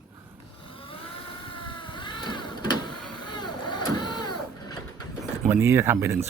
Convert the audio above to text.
วันนี้จะทำไปถึง